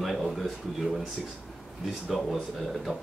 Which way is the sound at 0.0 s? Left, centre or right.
Centre.